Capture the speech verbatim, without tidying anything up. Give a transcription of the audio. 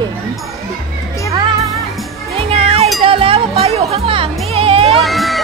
นี่ไงเจอแล้วป๊าอยู่ข้างหลังนี่เอง